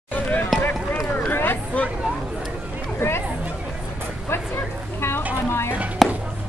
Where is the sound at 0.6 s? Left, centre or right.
Left.